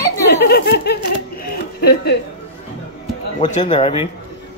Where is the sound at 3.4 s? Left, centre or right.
Centre.